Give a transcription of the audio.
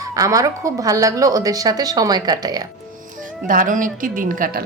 আমারও খুব ভাল লাগলো ওদের সাথে সময় কাটাইয়া। দারুণ একটি দিন কাটালাম।